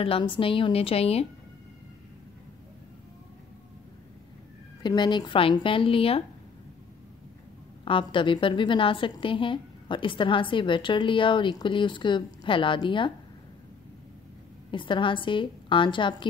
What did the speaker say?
Lumps नहीं होने चाहिए। फिर मैंने एक फ्राइंग पैन लिया, आप तवे पर भी बना सकते हैं, और इस तरह से बैटर लिया और इक्वली उसको फैला दिया। इस तरह से आंच आपकी।